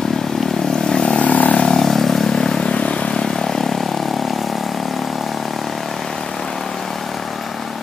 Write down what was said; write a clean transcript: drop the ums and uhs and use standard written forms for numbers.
(no speech)